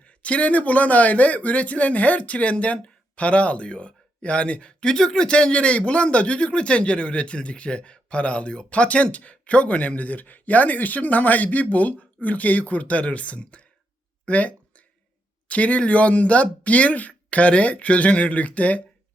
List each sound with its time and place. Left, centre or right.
0.0 s speech: left
4.8 s speech: left
5.3 s a man's voice: left